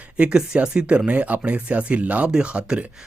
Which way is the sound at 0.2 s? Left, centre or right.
Centre.